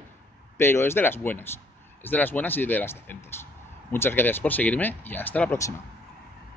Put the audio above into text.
Pero es de las buenas. Es de las buenas y de las decentes. Muchas gracias por seguirme y hasta la próxima.